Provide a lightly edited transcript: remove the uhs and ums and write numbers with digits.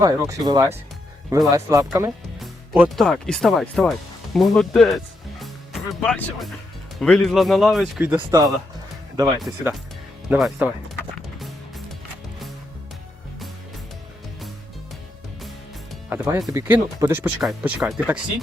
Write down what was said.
Давай, Роксі, вилазь. Вилазь лапками. Отак. І вставай, вставай. Молодець. Ви бачили? Вилізла на лавочку і достала. Давай, ти сюди. Давай, вставай. А давай я тобі кину. Подожди, почекай, почекай. Ти так сій.